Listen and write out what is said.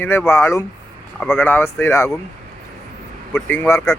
വാളും അപകടാവസ്ഥയിലാകും. പുട്ടിംഗ് വർക്കൊക്കെ.